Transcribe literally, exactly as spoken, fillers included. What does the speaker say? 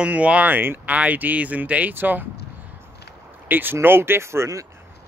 Online I Ds and data. It's no different.